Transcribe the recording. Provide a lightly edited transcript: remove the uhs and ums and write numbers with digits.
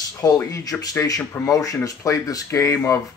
Whole Egypt Station promotion has played this game of